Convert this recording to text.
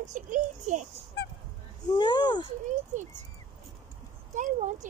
To eat it. No. To eat it. They want to.